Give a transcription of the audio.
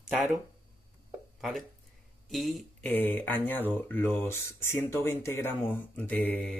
Taro, ¿vale? Y añado los 120 gramos de